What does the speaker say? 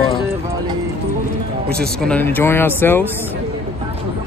We're just gonna enjoy ourselves.